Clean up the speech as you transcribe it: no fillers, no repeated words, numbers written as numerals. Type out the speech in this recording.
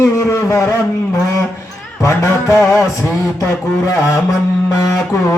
వరన్న పణత సీతకు రామన్నకు.